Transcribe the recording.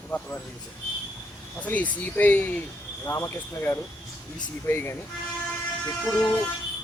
వారు చేశారు. అసలు ఈ సిపిఐ రామకృష్ణ గారు, ఈ సిపిఐ కానీ ఎప్పుడు